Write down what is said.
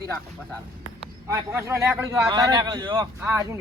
રાખો પસાર. આ પાંચરો નીકળી જો આ તરત. હા, નીકળી જો. આ હજુ.